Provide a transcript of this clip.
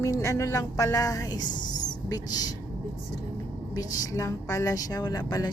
Mean, ano lang pala is beach. Beach lang. Beach lang pala siya. Wala pala.